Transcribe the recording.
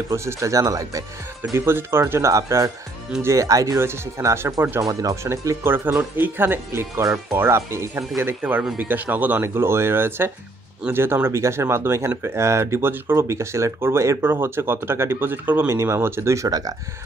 প্রসেসটা জানা লাগবে। তো ডিপোজিট করার জন্য আপনার যে আইডি রয়েছে সেখানে আসার পর জমা দিন অপশানে ক্লিক করে ফেলুন। এইখানে ক্লিক করার পর আপনি এখান থেকে দেখতে পারবেন বিকাশ, নগদ অনেকগুলো ওয়ে রয়েছে। যেহেতু আমরা বিকাশের মাধ্যমে এখানে ডিপোজিট করবো, বিকাশ সিলেক্ট করবো। এরপর হচ্ছে কত টাকা ডিপোজিট করবো, মিনিমাম হচ্ছে 200 টাকা।